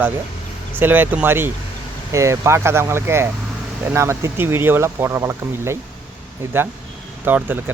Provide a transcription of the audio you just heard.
சில பேர்த்து மாதிரி பார்க்காதவங்களுக்கு நாம் திட்டி வீடியோவெல்லாம் போடுற வழக்கம் இல்லை. இதுதான் தோட்டத்தில் இருக்கிற.